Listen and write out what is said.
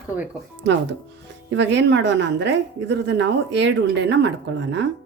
ಹೌದು. ಇವಾಗ ಏನು ಮಾಡೋಣ ಅಂದರೆ ಇದ್ರದ್ದು ನಾವು 2 ಉಂಡೆನ ಮಾಡ್ಕೊಳ್ಳೋಣ.